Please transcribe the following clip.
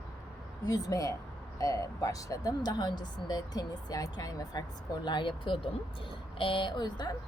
Yüzmeye başladım. Daha öncesinde tenis, yelken ve farklı sporlar yapıyordum. O yüzden.